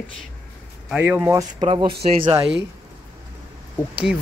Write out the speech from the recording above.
Aí eu mostro pra vocês aí o que